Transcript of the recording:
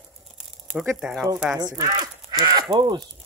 Look at that, how fast it clothes.